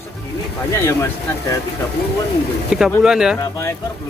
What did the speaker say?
Ini banyak ya Mas, ada 30-an mungkin. 30-an ya. Berapa ekor belum.